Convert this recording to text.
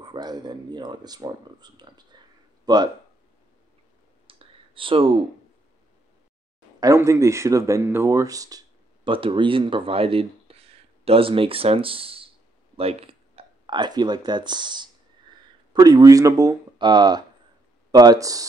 rather than, you know, like a smart move sometimes. But, so, I don't think they should have been divorced, but the reason provided does make sense. Like, I feel like that's pretty reasonable. But